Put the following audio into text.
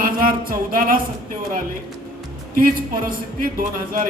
2014ला सत्तेवर आले, तीच परिस्थिती 2000.